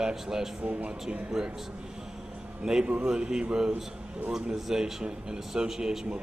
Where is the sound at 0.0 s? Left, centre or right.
Centre.